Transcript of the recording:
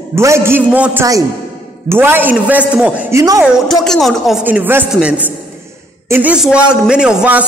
Do I give more time? Do I invest more? You know, talking of investments, in this world, many of us